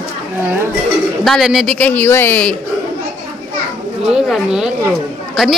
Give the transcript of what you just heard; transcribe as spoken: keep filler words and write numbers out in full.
Da le ne di ka hi we. Ni la nek lo. Ka.